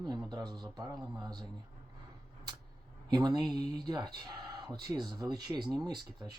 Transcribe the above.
Їм одразу запарили в магазині. І вони її їдять. Оці величезні миски, та.